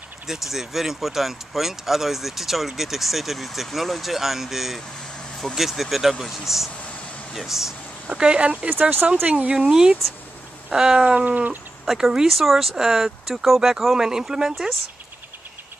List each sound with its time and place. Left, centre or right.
0.3 s speech: centre
8.1 s speech: centre
11.1 s cat: right
11.8 s speech: centre